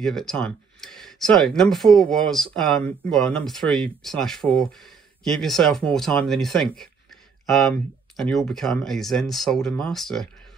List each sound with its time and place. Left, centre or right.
0.0 s speech: centre